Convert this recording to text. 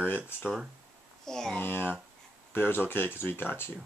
At the store? Yeah. Yeah. But it was okay because we got you.